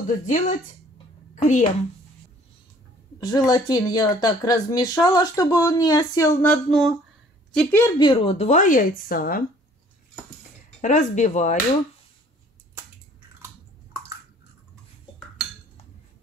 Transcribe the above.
Буду делать крем. Желатин я вот так размешала, чтобы он не осел на дно. Теперь беру 2 яйца, разбиваю.